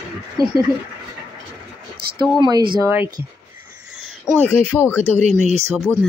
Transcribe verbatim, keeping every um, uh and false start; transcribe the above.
Что, мои зайки? Ой, кайфово, когда время есть свободное.